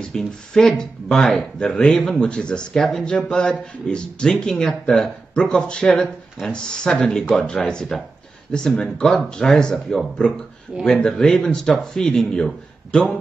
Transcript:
He's being fed by the raven, which is a scavenger bird. He's drinking at the brook of Cherith, and suddenly God dries it up. Listen, when God dries up your brook, when the raven stops feeding you, don't